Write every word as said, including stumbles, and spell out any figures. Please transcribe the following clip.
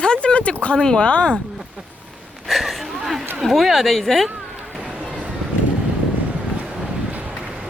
사진만 찍고 가는 거야. 뭐 해야 돼, 이제?